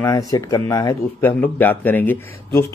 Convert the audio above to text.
है, सेट करना है, तो उस पर हम लोग बात करेंगे। दोस्तों।